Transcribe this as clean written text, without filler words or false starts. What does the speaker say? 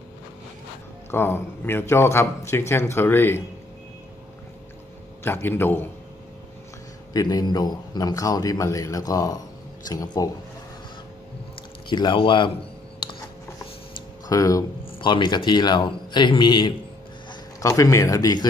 ก็เมียวโจ้ครับ chicken curry จากอินโด ผลิตในอินโดนำเข้าที่มาเลแล้วก็สิงคโปร์ คิดแล้วว่า คือพอมีกะทิแล้ว เอ้ยมี Coffee-mate แล้วดีขึ้น